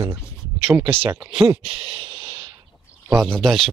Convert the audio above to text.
В чем косяк? Ладно, дальше.